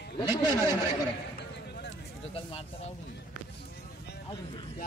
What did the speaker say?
Leg Bai ମାଧ୍ୟମରେ।